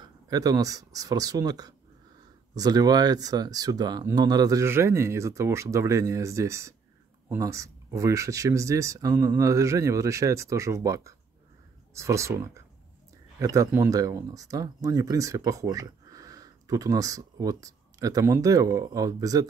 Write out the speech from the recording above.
Это у нас с форсунок заливается сюда. Но на разрежении, из-за того, что давление здесь у нас выше, чем здесь, оно на разрежение возвращается тоже в бак с форсунок. Это от Мондео у нас, да? Но они, в принципе, похожи. Тут у нас вот это Мондео, а вот без этого.